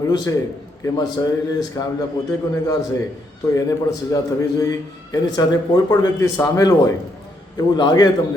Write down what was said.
મળ્યું છે કે એમાં શૈલેષ ખામલિયા પોતે ગુનેગાર છે, તો એને પણ સજા થવી જોઈએ. એની સાથે કોઈ પણ વ્યક્તિ સામેલ હોય એવું લાગે તમને.